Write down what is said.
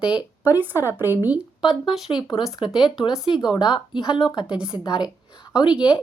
ಪರಿಸರ ಪ್ರೇಮಿ, ಪದ್ಮಶ್ರೀ ಪುರಸ್ಕೃತೆ ತುಳಸಿಗೌಡ ಇಹಲೋಕ ತ್ಯಜಿಸಿದ್ದಾರೆ. ಅವರಿಗೆ.